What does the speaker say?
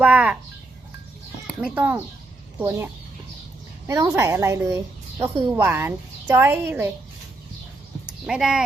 ว่า ไม่ต้องตัวเนี้ย ไม่ต้องใส่อะไรเลย ก็คือหวานจ้อยเลย ไม่ได้